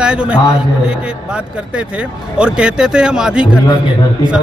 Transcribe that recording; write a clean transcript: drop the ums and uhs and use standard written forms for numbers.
जो महंगाई को लेके बात करते थे और कहते थे हम आधी कर देंगे।